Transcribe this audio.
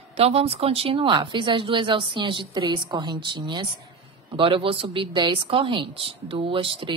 Então, vamos continuar. Fiz as duas alcinhas de 3 correntinhas. Agora, eu vou subir 10 correntes. 2, 3,